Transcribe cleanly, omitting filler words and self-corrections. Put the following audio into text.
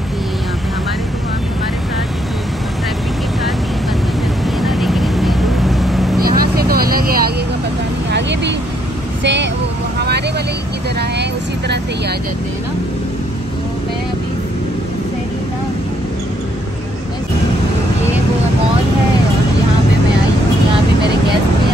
यहाँ पे हमारे तो वहाँ हमारे साथ ही तो ट्रैफिक के साथ ही बसें चलती है ना, लेकिन इसमें यहाँ से तो अलग है, आगे का पता नहीं, आगे भी से हमारे वाले की तरह है, उसी तरह से ही आ जाते हैं ना। तो मैं अभी सही ना, बस ये वो मॉल है और यहाँ पे मैं आई हूँ, यहाँ पे मेरे गेस्ट भी।